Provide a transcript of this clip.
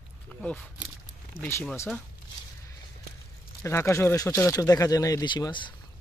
ওফ, দেশি মাছ। হ্যাঁ, ঢাকা শহরে সচরাচর দেখা যায় না এই দেশি মাছ।